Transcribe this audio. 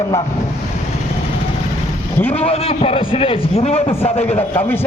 20% 20% commission.